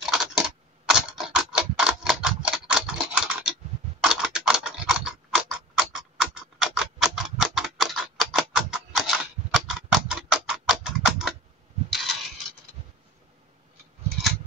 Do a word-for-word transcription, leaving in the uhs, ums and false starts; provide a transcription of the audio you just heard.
(no speech)